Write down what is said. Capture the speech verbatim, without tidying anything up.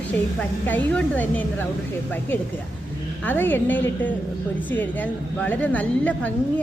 ഷേപ്പാക്കി കൈ കൊണ്ട് തന്നെ എന്നെ റൗണ്ട് ഷേപ്പാക്കി എടുക്കുക. അത് എണ്ണയിലിട്ട് പൊരിച്ചു കഴിഞ്ഞാൽ വളരെ നല്ല ഭംഗി.